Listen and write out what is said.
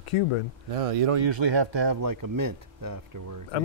Cuban. No, you don't usually have to have like a mint afterwards.